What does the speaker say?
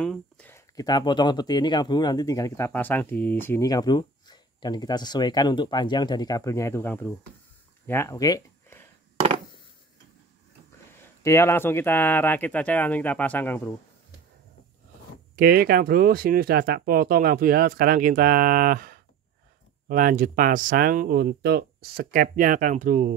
Kita potong seperti ini Kang Bro, nanti tinggal kita pasang di sini Kang Bro, dan kita sesuaikan untuk panjang dari kabelnya itu Kang Bro. Ya, oke. Oke ya, langsung kita rakit saja, langsung kita pasang Kang Bro. Oke Kang Bro, sini sudah tak potong Kang Bro ya. Sekarang kita lanjut pasang untuk sekepnya Kang Bro.